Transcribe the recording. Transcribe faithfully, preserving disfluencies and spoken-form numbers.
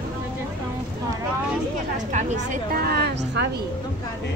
Las camisetas, Javi.